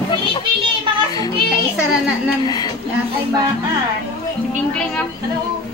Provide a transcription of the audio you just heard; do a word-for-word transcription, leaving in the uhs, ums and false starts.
Pili-pili, mga suki. Kaisa na na na. Ay, maan. Gingling ah.